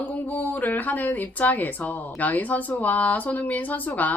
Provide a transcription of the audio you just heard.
공부를 하는 입장에서 이강인 선수와 손흥민 선수가